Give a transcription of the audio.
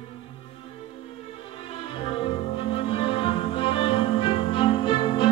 (no speech)